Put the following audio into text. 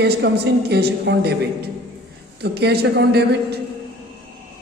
Cash comes in cash account debit, तो cash account debit.